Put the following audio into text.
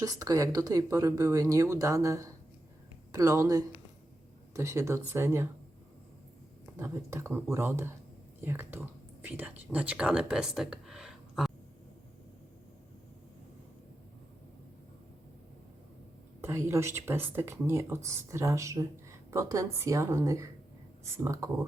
Wszystko jak do tej pory były nieudane plony, to się docenia. Nawet taką urodę, jak tu widać, naćkane pestek. A ta ilość pestek nie odstraszy potencjalnych smakoszy.